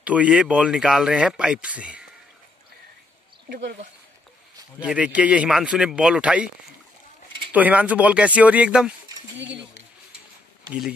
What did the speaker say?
तो ये बॉल निकाल रहे हैं पाइप से। रुको रुको। ये देखिए, ये हिमांशु ने बॉल उठाई। तो हिमांशु बॉल कैसी हो रही है? एकदम गीली गीली।